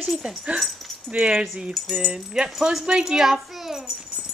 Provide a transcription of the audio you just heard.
Ethan? There's Ethan. Yep, pull his blankie off.